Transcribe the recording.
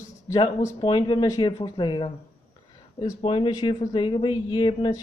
जहाँ उस पॉइंट पे अपना शेयर फोर्स लगेगा, इस पॉइंट में शेयर फोर्स लगेगा भाई, ये अपना।